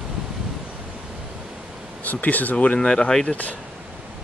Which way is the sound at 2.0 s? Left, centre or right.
Left.